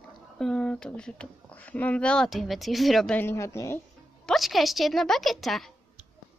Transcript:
Takže tak mám veľa tých vecí vyrobených od nej. Počkaj, ešte jedna bageta.